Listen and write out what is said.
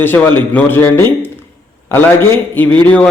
చేసే వాళ్ళు ఇగ్నోర్ చేయండి. అలాగే ఈ వీడియో.